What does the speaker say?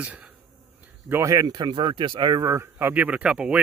Go ahead and convert this over. I'll give it a couple weeks.